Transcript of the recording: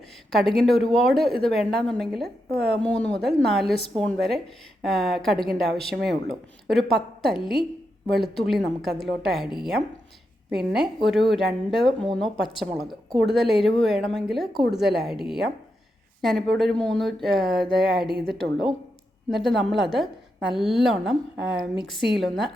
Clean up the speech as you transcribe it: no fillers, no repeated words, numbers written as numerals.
കടുകിന്റെ ഒരുപാട് ഇത് വേണ്ടാന്നുണ്ടെങ്കിൽ 3 മുതൽ 4 സ്പൂൺ വരെ കടുകിന്റെ ആവശ്യമേ ഉള്ളൂ. ഒരു 10 അല്ലി വെളുത്തുള്ളി നമുക്കതിലോട്ട് ആഡ് ചെയ്യാം. പിന്നെ ഒരു 2-3 പച്ചമുളക്, കൂടുതൽ എരിവ് വേണമെങ്കിൽ കൂടുതൽ ആഡ് ചെയ്യാം. ഞാനിപ്പോൾ ഇവിടെ ഒരു 3 ഇത് ആഡ് ചെയ്തിട്ടുള്ളൂ. എന്നിട്ട് നമ്മളത് നല്ലോണം മിക്സിയിലൊന്ന്